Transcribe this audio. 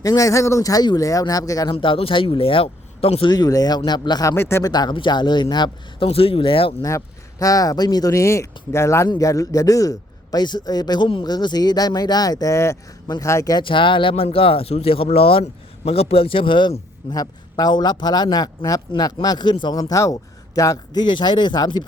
ยังไงท่านก็ต้องใช้อยู่แล้วนะครับในการทำเตาต้องใช้อยู่แล้ว ต้องซื้ออยู่แล้วนะครับราคาไม่แทบไม่ต่างกับพี่จ่าเลยนะครับ ต้องซื้ออยู่แล้วนะครับ ถ้าไม่มีตัวนี้อย่ารั้นอย่าดื้อไปหุ้มสังกะสีได้ไหมได้ แต่มันคายแก๊สช้าและมันก็สูญเสียความร้อน มันก็เปลืองเชื้อเพลิงนะครับ เตารับภาระหนักนะครับ หนักมากขึ้น2-3 เท่า จากที่จะใช้ได้ 30